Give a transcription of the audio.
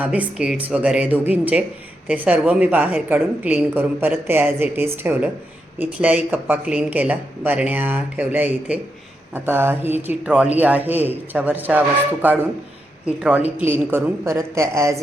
Biscuits वगैरे दोघींचे, ते सर्व मी बाहेर काढून क्लीन करून परत ते as it is ठेवलं. इथल्याही कप्पा क्लीन केला, बरण्या ठेवल्या इथे. आता ही जी ट्रॉली आहे, हिच्यावरच्या वस्तू काढून ही ट्रॉली क्लीन करून परत त्या ॲज.